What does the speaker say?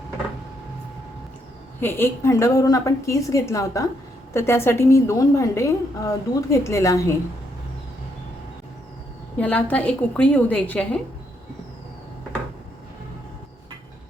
हे एक भांडं भरून आपण किस घेतला होता, तर त्यासाठी मी 2 भांडे दूध घेतलेलं आहे. याला आता एक उकळी येऊ द्यायची आहे.